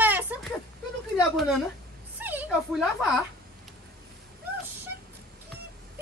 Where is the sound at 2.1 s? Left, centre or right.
Centre.